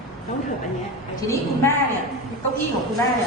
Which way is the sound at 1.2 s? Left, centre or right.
Centre.